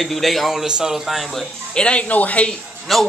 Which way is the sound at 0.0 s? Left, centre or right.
Centre.